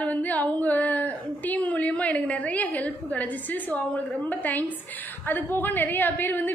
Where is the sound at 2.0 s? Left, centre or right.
Left.